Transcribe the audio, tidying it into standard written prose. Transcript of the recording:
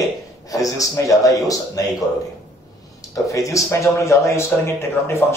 Physics में ज्यादा use नहीं करोगे। तो फिजिक्स में जो हम लोग ज्यादा यूज करेंगे ट्रिग्नोमेट्रिक फंक्शन।